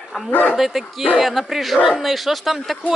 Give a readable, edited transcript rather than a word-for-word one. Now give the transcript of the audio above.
А морды такие напряженные, что ж там такое?